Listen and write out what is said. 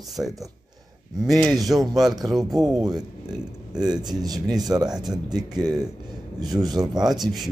Outsider. Mais جون مالك روبو تيعجبني صراحة، ديك 2 4 تيمشي.